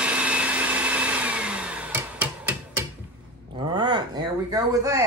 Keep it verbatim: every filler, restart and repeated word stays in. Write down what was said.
All right, there we go with that.